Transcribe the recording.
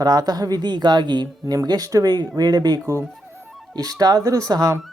ಪ್ರಾತಃ ವಿಧಿಗಾಗಿ ನಿಮಗೆಷ್ಟು ವೇಳೆ ಬೇಕು? ಇಷ್ಟಾದರೂ ಸಹ.